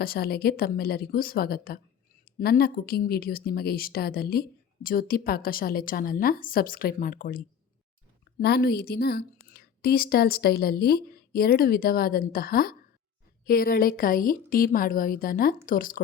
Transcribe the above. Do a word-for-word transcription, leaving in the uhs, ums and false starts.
ಪಾಕಶಾಲೆಗೆ ತಮ್ಮೆಲ್ಲರಿಗೂ ಸ್ವಾಗತ. ನನ್ನ ಕುಕ್ಕಿಂಗ್ ವಿಡಿಯೋಸ್ ನಿಮಗೆ ಇಷ್ಟ ಆದಲ್ಲಿ ಜ್ಯೋತಿ ಪಾಕಶಾಲೆ ಚಾನಲ್ನ ಸಬ್ಸ್ಕ್ರೈಬ್ ಮಾಡ್ಕೊಳ್ಳಿ. ನಾನು ಈ ದಿನ ಟೀ ಸ್ಟಾಲ್ ಸ್ಟೈಲಲ್ಲಿ ಎರಡು ವಿಧವಾದಂತಹ ಹೇರಳೆಕಾಯಿ ಟೀ ಮಾಡುವ ವಿಧಾನ ತೋರಿಸ್ಕೊಡ್ತೀನಿ.